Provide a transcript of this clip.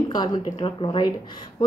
Carbon tetrachloride.